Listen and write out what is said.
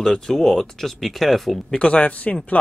To what, just be careful, because I have seen